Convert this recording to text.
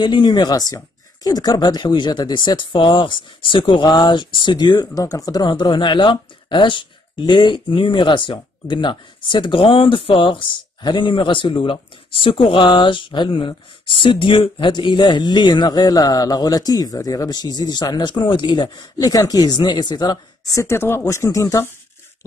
L'énumération كيذكر بهاد الحويجات هادي، cette force، ce courage، ce Dieu. Donc نقدروا نهضروا هنا على اش؟ L'énumération. قلنا cette grande force، ها l'énumération الأولى، ce courage، ce Dieu، هاد الاله اللي هنا غير la relative، هادي غير باش يزيد يشرح لنا شكون هو هاد الاله اللي كان كيهزني et cetera. C'était toi، واش كنتي انت؟